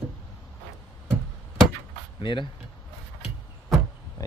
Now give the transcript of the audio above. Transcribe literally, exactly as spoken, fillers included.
Mira.